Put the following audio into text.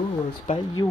It's by you.